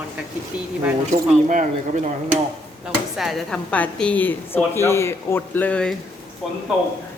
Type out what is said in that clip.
อนกับคิตตี้ที่บ้าน โอ้โหโชคดีมากเลยเขาไปนอนข้างนอก เราอุตส่าห์จะทำปาร์ตี้สุกี้อดเลย ฝนตก